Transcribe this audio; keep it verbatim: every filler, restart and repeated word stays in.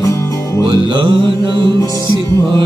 Wala nang sipa.